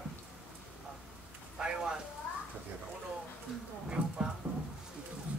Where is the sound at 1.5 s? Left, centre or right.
Centre.